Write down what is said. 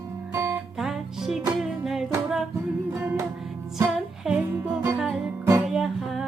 다시 그날 돌아온다면 참 행복할 거야.